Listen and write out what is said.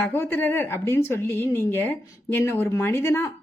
சகோதரர் அப்படின்னு சொல்லி நீங்க என்ன ஒரு மனிதனா